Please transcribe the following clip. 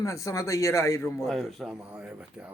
Ben sana da yeri ayırırım orada. Hayır ama evet ya.